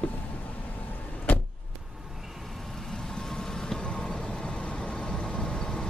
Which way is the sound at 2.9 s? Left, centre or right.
Centre.